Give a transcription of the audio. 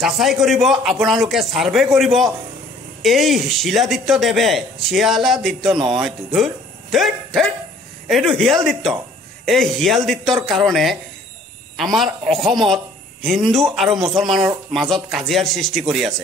যাচাই কৰিব, আপোনালোকে ছাৰ্ভে কৰিব। এই শিলাদিত্য দেৱে, শিলাদিত্য নহয়, ধুৰ ধুৰ ধুৰ, এইটো শিয়ালদিত্য। এই শিয়ালদিত্যৰ কাৰণে আমাৰ অসমত হিন্দু আৰু মুছলমানৰ মাজত কাজিয়াৰ সৃষ্টি কৰি আছে।